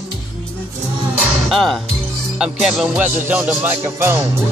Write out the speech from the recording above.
I'm Kevin Weathers on the microphone.